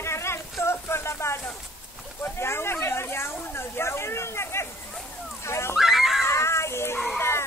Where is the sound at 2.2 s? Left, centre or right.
Left.